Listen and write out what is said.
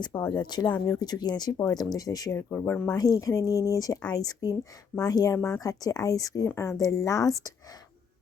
পাওয়া যাচ্ছিলো। আমিও কিছু কিনেছি, পরে তোমাদের সাথে শেয়ার করবো। আর মাহি এখানে নিয়ে নিয়েছে আইসক্রিম। মাহি আর মা খাচ্ছে আইসক্রিম। আর আমাদের লাস্ট।